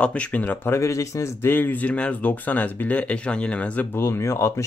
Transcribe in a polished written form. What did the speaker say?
60 bin lira para vereceksiniz. Değil 120 Hz, 90 Hz bile ekran yenileme hızı bulunmuyor. 60